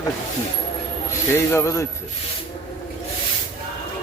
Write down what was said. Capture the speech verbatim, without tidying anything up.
সেইভাবে দিচ্ছে।